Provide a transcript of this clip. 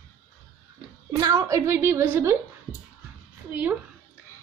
Now it will be visible for you.